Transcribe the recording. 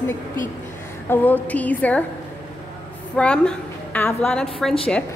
Sneak peek, a little teaser from Avlon at Friendship.